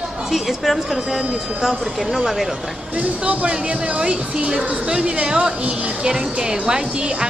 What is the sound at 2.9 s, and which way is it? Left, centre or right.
Speech, right.